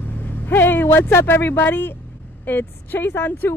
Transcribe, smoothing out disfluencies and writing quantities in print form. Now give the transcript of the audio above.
Hey, what's up everybody? It's Chase on Two.